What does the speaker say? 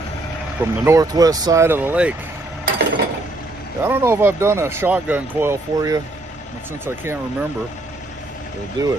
From the northwest side of the lake. I don't know if I've done a shotgun coil for you, but since I can't remember, we'll do it.